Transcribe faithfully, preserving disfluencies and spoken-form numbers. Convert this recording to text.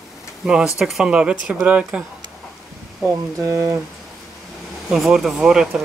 Nog een stuk van dat wit gebruiken om, de, om voor de voorruit te